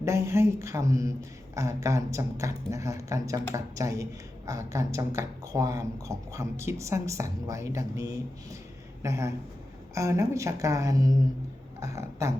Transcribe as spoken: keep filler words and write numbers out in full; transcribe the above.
ได้ให้คำการจำกัดนะคะการจำกัดใจ การจำกัดความของความคิดสร้างสรรค์ไว้ดังนี้ นะคะ นักวิชาการ ต่าง